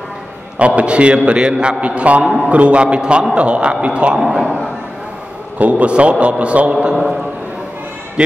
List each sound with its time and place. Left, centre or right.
0.6 s a man's voice: right
4.2 s a man's voice: centre
5.6 s a man's voice: right